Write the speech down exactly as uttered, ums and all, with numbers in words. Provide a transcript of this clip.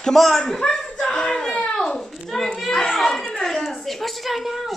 Come on! You have to die now! Die now! I have an emergency. You're supposed to die now.